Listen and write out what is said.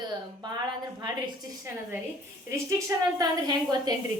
ಭಾಳ ಅಂದ್ರೆ ಭಾಳ ರಿಸ್ಟ್ರಿಕ್ಷನ್ ಅದ ರೀ. ರಿಸ್ಟ್ರಿಕ್ಷನ್ ಅಂತ ಅಂದ್ರೆ ಹೆಂಗೆ ಗೊತ್ತೇನ್ರಿ?